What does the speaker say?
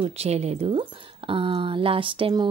Shoot చేయలేదు. Last time.